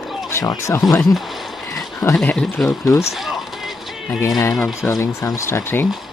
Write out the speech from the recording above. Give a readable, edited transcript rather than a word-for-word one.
Shot someone. All hell broke loose. Again, I am observing some stuttering.